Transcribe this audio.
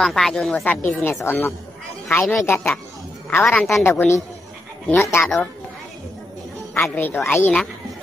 Fa joni WhatsApp Business on noon haynoye gatta a waran tan dagu ni ñoƴƴa ɗo agree ɗo a yina.